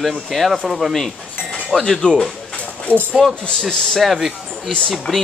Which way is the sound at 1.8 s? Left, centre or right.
Centre.